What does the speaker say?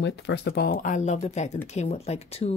With, first of all, I love the fact that it came with like two